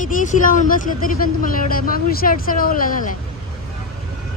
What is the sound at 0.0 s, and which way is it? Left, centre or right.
Speech, left.